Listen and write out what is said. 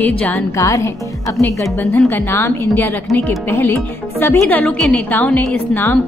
जानकार हैं। अपने गठबंधन का नाम इंडिया रखने के पहले सभी दलों के नेताओं ने इस नाम।